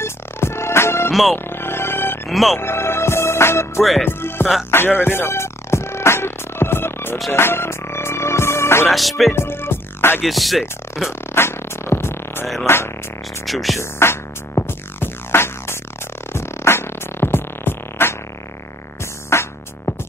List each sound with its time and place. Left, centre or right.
0.0 s music: left
2.2 s speech: centre
2.6 s music: left
8.8 s music: centre
9.3 s music: left
10.2 s music: centre
11.1 s music: left
13.5 s music: centre
13.7 s music: left
19.3 s music: left